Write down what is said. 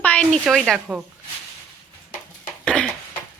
পায়ের নিচে, ওই দেখো।